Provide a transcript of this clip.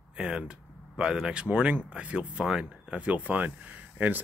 And by the next morning, I feel fine. I feel fine. And